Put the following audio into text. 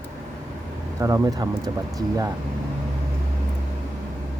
ถ้าเราไม่ทำมันจะบัดกรียาก